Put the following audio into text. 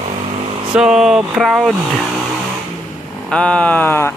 So, crowd.